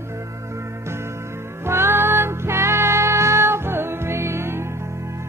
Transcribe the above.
From Calvary.